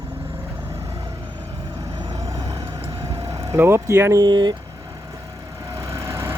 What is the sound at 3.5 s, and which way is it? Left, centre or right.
Speech, right.